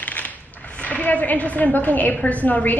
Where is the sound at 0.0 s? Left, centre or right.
Left.